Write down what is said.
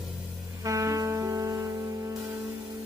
(no speech)